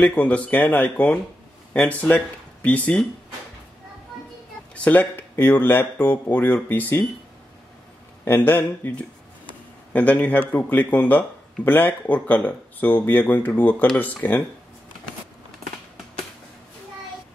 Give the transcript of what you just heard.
Click on the scan icon and select PC. Select your laptop or your PC, and then you have to click on the black or color. So we are going to do a color scan.